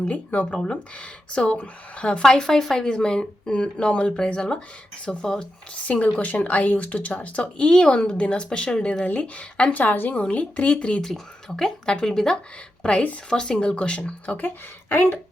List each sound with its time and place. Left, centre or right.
0.1 s a woman's voice: left
0.5 s speech: left
2.2 s speech: centre
6.1 s a woman's voice: left
9.7 s a woman's voice: left
10.1 s a woman's voice: left
11.0 s speech: centre; by 14.0 s left
14.4 s speech: left